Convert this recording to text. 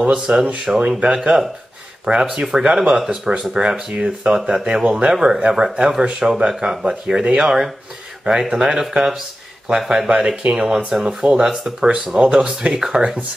Of a sudden showing back up. Perhaps you forgot about this person. Perhaps you thought that they will never, ever, ever show back up. But here they are, right? The Knight of Cups, clarified by the King of Wands and the Fool. That's the person. All those three cards.